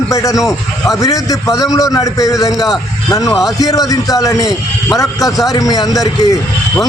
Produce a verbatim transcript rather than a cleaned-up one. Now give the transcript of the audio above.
పేటను అభివృద్ధి పదంలో నడిపే విధంగా నన్ను ఆశీర్వదించాలని మరొక్కసారి మీ అందరికీ.